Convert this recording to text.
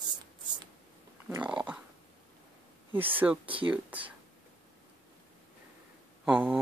Oh, he's so cute. Oh.